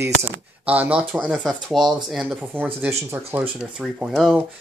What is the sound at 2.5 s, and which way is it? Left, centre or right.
Speech, right.